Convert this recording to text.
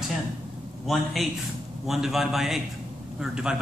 10. 1/8, 1 divided by 8, or divided